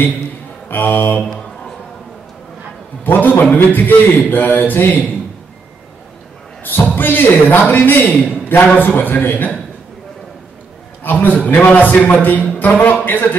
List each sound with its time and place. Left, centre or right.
0.7 s a man's voice: left
3.0 s a man's voice: left
6.6 s a man's voice: left
11.1 s a man's voice: left